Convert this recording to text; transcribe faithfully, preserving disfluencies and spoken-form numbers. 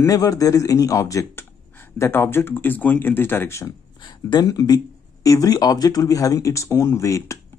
Whenever there is any object, that object is going in this direction, then be, every object will be having its own weight.